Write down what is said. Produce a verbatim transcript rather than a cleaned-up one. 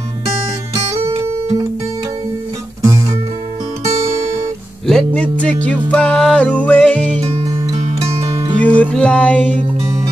Let me take you far away. You'd like.